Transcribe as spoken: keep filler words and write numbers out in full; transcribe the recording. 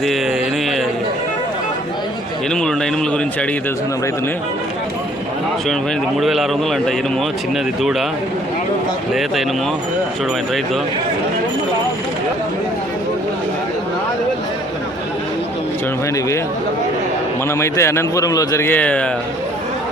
ఇది ఎని ఎనుములు ఉన్నాయి. ఎనుముల గురించి అడిగి తెలుసుకుందాం రైతుని. చూడండి ఫ్రెండ్, ఇది మూడు వేల ఆరు వందలు అంట ఎనుము, చిన్నది దూడ, లేత ఎనుము. చూడండి రైతు. చూడండి ఫ్రెండ్, ఇవి మనమైతే అనంతపురంలో జరిగే.